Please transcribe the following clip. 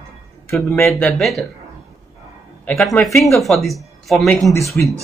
Could be made that better. I cut my finger for this, for making this wheel.